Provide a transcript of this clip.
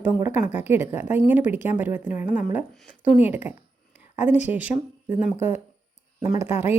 കൂടെ കണക്കാക്കി എടുക്കുക. അതാ ഇങ്ങനെ പിടിക്കാൻ പരുവത്തിന് വേണം നമ്മൾ തുണിയെടുക്കാൻ. അതിനുശേഷം ഇത് നമുക്ക് നമ്മുടെ തറയിൽ.